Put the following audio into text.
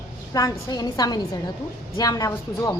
Plant છે એની સામેની side હતું, જ્યાં અમને આ વસ્તુ જોવા.